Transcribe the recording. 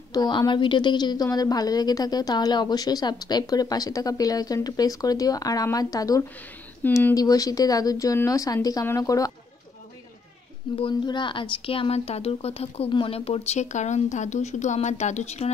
তো আমার ভিডিও দেখে যদি তোমাদের ভালো লেগে থাকে তাহলে অবশ্যই সাবস্ক্রাইব করে পাশে থাকা বেল আইকনটি প্রেস করে দিও। আর আমার দাদুর দিবসীতে দাদুর জন্য শান্তি কামনা করো। বন্ধুরা, আজকে আমার দাদুর কথা খুব মনে পড়ছে, কারণ দাদু শুধু আমার দাদু ছিল না।